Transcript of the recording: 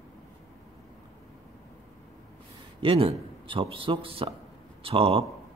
얘는 접속사, 접.